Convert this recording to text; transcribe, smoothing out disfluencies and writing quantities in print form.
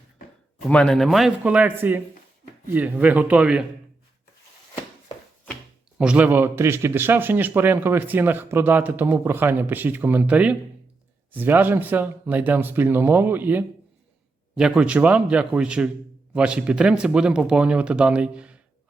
в мене немає в колекції, і ви готові, можливо, трішки дешевше, ніж по ринкових цінах продати, тому прохання: пишіть коментарі, зв'яжемося, знайдемо спільну мову і, дякуючи вам, дякуючи вашій підтримці, будемо поповнювати даний.